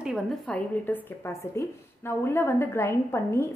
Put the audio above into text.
வந்து 5 litres capacity. நான் உள்ளே வந்து கிரைண்ட் பண்ணி